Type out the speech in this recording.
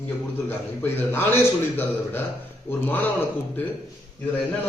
இங்கே கொடுத்துருக்காங்க. இப்போ இதை நானே சொல்லி தரதை விட ஒரு மாணவனை கூப்பிட்டு இதில் என்னென்ன